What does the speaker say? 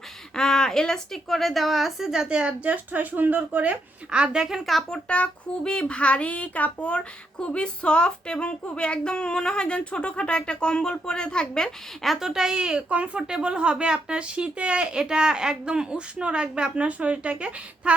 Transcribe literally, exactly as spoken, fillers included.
Elastic করে দেওয়া আছে যাতে অ্যাডজাস্ট হয় সুন্দর করে। আর দেখেন কাপড়টা খুবই ভারী কাপড়, খুবই সফট এবং খুবই একদম মনে হয় যেন ছোটোখাটো একটা কম্বল পরে থাকবেন, এতটাই কমফোর্টেবল হবে আপনার শীতে। এটা একদম উষ্ণ রাখবে আপনার শরীরটাকে।